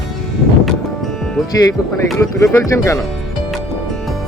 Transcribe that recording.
বলছি এই মানে এগুলো তুলে ফেলছেন কেন?